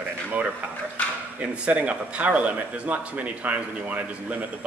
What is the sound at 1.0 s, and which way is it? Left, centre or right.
Speech, left.